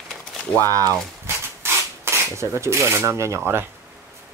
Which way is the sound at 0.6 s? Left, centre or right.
Right.